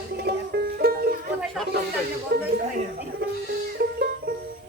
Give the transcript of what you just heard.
কোথায় বন্ধ হয়েছে।